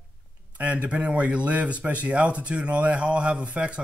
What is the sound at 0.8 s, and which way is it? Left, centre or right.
Speech, right.